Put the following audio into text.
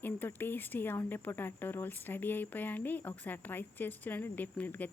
ఎంతో టేస్టీగా ఉండే potato roles ready అయిపోయాయండి. ఒకసారి ట్రై చేసి చూడండి, డెఫినెట్గా.